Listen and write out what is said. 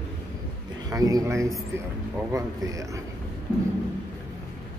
The hanging lines, they are over there.